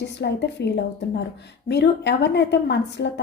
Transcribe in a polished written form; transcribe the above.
అయితే ఫీల్ అవుతున్నారు. మీరు ఎవరినైతే మనసులో.